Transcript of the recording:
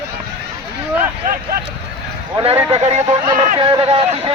होणारी टकरी 2 नंबरची आहे बघा, अतिशय.